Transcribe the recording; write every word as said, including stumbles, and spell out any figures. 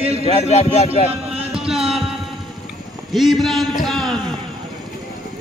Bat bat bat bat. Imran Khan.